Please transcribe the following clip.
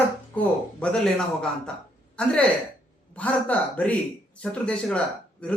ಕೋ ಬದಲ್ ಲೇನಾ ಹೋಗಾ ಅಂತ. ಅಂದ್ರೆ ಭಾರತ ಬರೀ ಶತ್ರು ದೇಶಗಳ ವಿರುದ್ಧ.